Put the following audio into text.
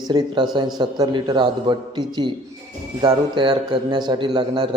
मिश्रित रसायन, 70 लिटर हातभट्टीची दारू तयार करण्यासाठी लागणारे.